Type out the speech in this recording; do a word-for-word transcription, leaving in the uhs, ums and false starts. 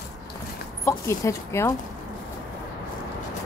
Fuck it 해줄게요.